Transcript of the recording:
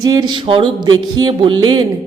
নিজের স্বরূপ দেখিয়ে বললেন,